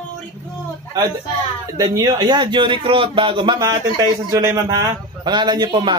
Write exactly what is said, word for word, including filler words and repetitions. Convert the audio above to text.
Recruit. Uh, the new, yeah, new recruit, bago. Ma'am, attend tayo sa July, ma'am, ha? Pangalan niyo po, ma'am.